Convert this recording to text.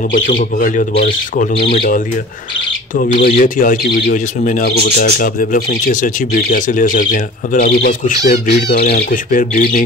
बच्चों को पकड़ लिया, दोबारा इस कॉलोनी में डाल दिया। तो अभी ये थी आज की वीडियो जिसमें मैंने आपको बताया कि आप ज़ेबरा फिंचेस से अच्छी ब्रीड कैसे ले सकते हैं। अगर आपके पास कुछ पेयर ब्रीड कर रहे हैं और कुछ पेयर ब्रीड नहीं।